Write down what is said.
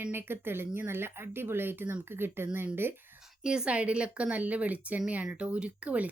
എണ്ണയൊക്കെ തെളിഞ്ഞ് നല്ല അടിപൊളിയായിട്ട് നമുക്ക് കിട്ടുന്നുണ്ട്. ഈ സൈഡിലൊക്കെ നല്ല വെളിച്ചെണ്ണയാണ് കേട്ടോ, ഉരുക്ക്.